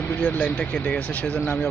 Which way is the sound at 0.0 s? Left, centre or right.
Left.